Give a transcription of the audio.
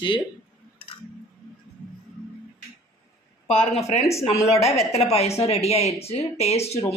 பாருங்கள் ஃப்ரெண்ட்ஸ், நம்மளோட வெத்தலை பாயசம் ரெடி ஆயிடுச்சு. டேஸ்ட்டு ரொம்ப.